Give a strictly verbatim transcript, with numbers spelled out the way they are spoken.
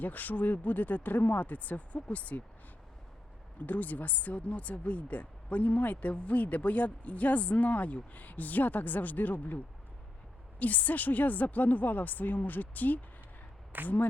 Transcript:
Якщо ви будете тримати це в фокусі, друзі, у вас все одно це вийде. Понімаєте, вийде, бо я, я знаю, я так завжди роблю. І все, що я запланувала в своєму житті, в мене.